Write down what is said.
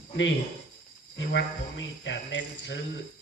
นี่ที่วัดผมมีจะเน้นซื้อ